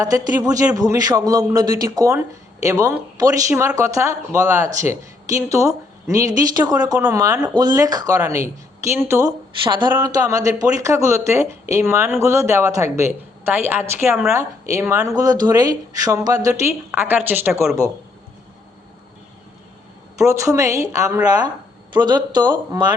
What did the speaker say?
তাতে ত্রিভুজের ভূমি সংলগ্ন দুইটি কোণ এবং পরিসীমার কথা বলা আছে, কিন্তু নির্দিষ্ট করে কোনো মান উল্লেখ করা নেই। কিন্তু সাধারণত আমাদের পরীক্ষাগুলোতে এই মানগুলো দেওয়া থাকবে, তাই আজকে আমরা এই মানগুলো ধরেই সম্পাদ্যটি আঁকার চেষ্টা করব। প্রথমেই আমরা প্রদত্ত মান।